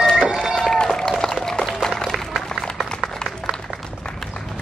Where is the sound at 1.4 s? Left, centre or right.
Centre.